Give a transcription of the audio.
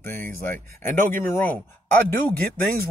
Things like, and don't get me wrong, I do get things